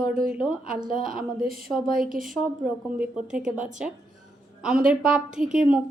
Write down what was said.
রইল, আল্লাহ আমাদের সবাইকে সব রকম বিপদ থেকে বাঁচাক, আমাদের পাপ থেকে মুক্ত।